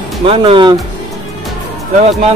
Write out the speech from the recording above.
Mana? Lewat mana?